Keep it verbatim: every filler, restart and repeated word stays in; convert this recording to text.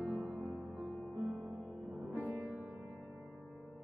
(no speech)